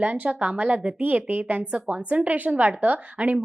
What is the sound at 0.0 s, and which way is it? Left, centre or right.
A woman's voice, right.